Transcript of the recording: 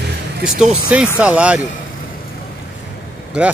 Estou sem salário.